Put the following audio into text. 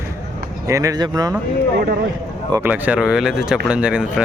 ఏం రేటు చెప్పినాను? 1,60,000 అయితే చెప్పడం జరిగింది.